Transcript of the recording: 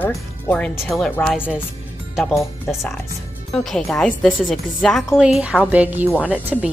Or until it rises double the size. Okay guys, this is exactly how big you want it to be.